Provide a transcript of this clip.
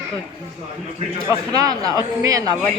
Охрана, отмена.